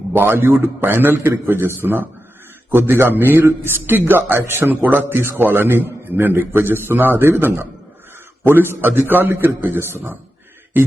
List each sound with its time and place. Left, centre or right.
0.1 s a man's voice: right
4.7 s a man's voice: right
8.8 s a man's voice: right